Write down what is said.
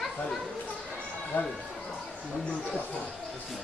Dale, dale.